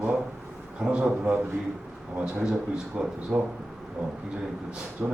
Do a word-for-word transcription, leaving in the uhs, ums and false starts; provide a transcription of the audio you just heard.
간호사 누나들이 아마 자리 잡고 있을 것 같아서 어, 굉장히 그 저는.